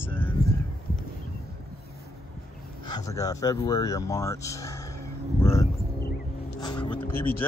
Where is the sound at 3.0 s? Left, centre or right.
Centre.